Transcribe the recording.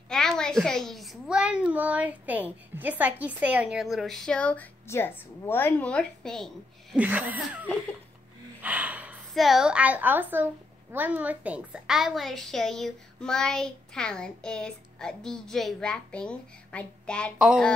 And I want to show you just one more thing. Just like you say on your little show, just one more thing. So I also, one more thing. So I want to show you my talent is DJ rapping. My dad.